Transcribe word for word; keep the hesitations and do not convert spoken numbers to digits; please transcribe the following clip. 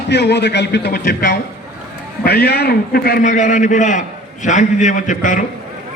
జాతీయ హోదా కల్పించమని చెప్పాము. బయ్యారం ఉక్కు కర్మాగారాన్ని కూడా శాంక్షన్ చేయమని చెప్పారు.